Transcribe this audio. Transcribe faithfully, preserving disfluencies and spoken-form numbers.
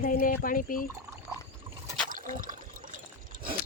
બધાને પાણી પી.